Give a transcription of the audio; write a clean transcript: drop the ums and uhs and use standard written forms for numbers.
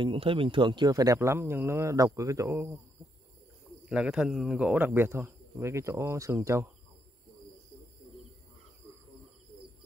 Mình cũng thấy bình thường, chưa phải đẹp lắm, nhưng nó độc ở cái chỗ là cái thân gỗ đặc biệt thôi, với cái chỗ sừng trâu.